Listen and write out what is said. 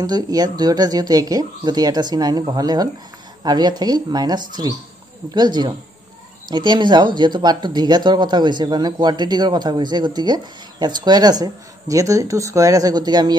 কিন্তু ইয়াত দুয়োটা যিহেতু একে, গতিকে এটা চিন আনি বহালে হ'ল। আৰু ইয়াত থাকিল -3 ইকুৱেল 0। এতিয়া আমি চাওঁ, যিহেতু পাৰ্টটো দ্বিঘাতৰ কথা কৈছে, মানে কোৱাড্ৰেটিকৰ কথা কৈছে, গতিকে ইয়াত স্কোয়াৰ আছে। যিহেতু এইটো স্কোয়াৰ আছে, গতিকে আমি।